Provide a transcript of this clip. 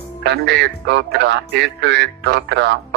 ತಂದೆಯ ಸ್ತೋತ್ರ, ಯೇಸುವೆ ಸ್ತೋತ್ರ.